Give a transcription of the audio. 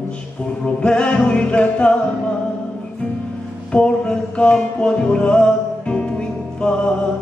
Por romero y retama, por el campo añorando tu infancia.